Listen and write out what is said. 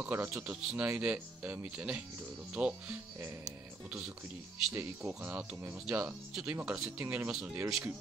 からちょっとつないでみてね、いろいろと、音作りしていこうかなと思います。じゃあ、ちょっと今からセッティングやりますのでよろしく。